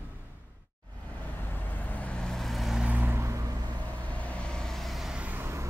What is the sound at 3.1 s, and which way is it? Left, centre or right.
Vehicle, right.